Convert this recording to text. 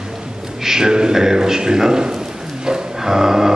של ראש פינה.